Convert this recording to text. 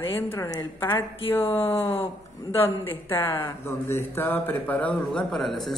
Adentro, en el patio, ¿dónde está? Donde está preparado el lugar para el ascenso.